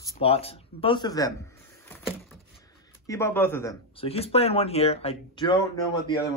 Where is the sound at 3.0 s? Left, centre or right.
Centre.